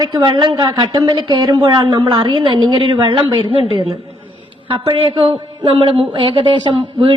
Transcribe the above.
വെള്ളം കട്ടുമ്മൽ കയറുമ്പോഴാണ് നമ്മൾ അറിയുന്നത് ഇങ്ങനെ ഒരു വെള്ളം വരുന്നുണ്ട് എന്ന്. അപ്പോഴേക്കും നമ്മൾ ഏകദേശം.